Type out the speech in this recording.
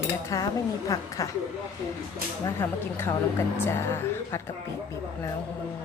นะคะ ไม่มีผักค่ะ มาทำมากินข้าวนำกันจ้าผัดกะปิบีบมะนาว